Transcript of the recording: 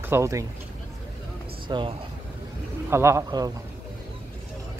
Clothing. So a lot of.